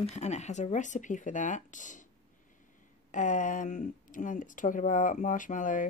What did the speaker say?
And it has a recipe for that. And it's talking about marshmallow.